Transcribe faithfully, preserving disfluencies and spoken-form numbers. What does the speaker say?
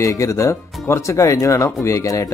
ഉപയോഗിക്കരുത്, കുറച്ച് കഴിഞ്ഞ് വേണം ഉപയോഗിക്കാനായിട്ട്.